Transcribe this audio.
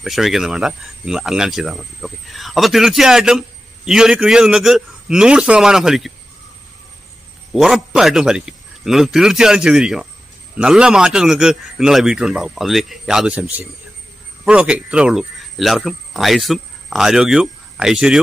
വിഷമിക്കുന്നു വേണ്ട, നിങ്ങൾ അങ്ങനെ ചെയ്താൽ മതി. ഓക്കെ, അപ്പോൾ തീർച്ചയായിട്ടും ഈ ഒരു ക്രിയ നിങ്ങൾക്ക് 100% ഫലിക്കും, ഉറപ്പായിട്ടും ഫലിക്കും. നിങ്ങൾ തീർച്ചയായിട്ടും ചെയ്തിരിക്കണം. നല്ല മാറ്റം നിങ്ങൾക്ക് നിങ്ങളെ വീട്ടിലുണ്ടാവും, അതിൽ യാതൊരു സംശയമില്ല. അപ്പോഴൊക്കെ ഇത്രേ ഉള്ളൂ. എല്ലാവർക്കും ആയുസ്സും ആരോഗ്യവും ഐശ്വര്യവും.